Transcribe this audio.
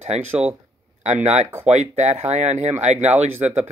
Potential. I'm not quite that high on him. I acknowledge that the